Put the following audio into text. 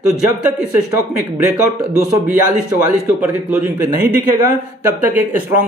तो जब तक इस स्टॉक में एक ब्रेकआउट 242-44 के ऊपर की क्लोजिंग पे नहीं दिखेगा तब तक एक स्ट्रॉन्ग